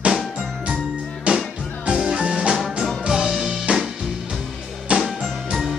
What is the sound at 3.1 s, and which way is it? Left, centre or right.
Music, centre.